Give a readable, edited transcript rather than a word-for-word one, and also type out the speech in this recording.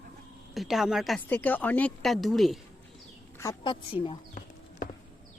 এটা আমার কাছ থেকে অনেকটা দূরে, হাত পাচ্ছি না।